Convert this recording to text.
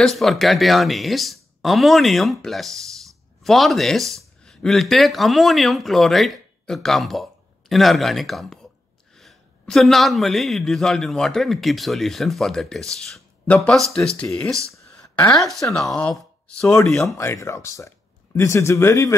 Test for cation is ammonium plus. For this, we will take ammonium chloride compound, inorganic compound. So normally you dissolve in water and keep solution for the test. The first test is action of sodium hydroxide. This is very, very